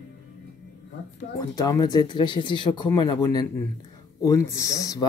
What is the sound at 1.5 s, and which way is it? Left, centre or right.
Speech, centre.